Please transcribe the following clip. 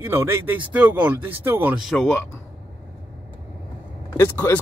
You know, they still gonna show up. It's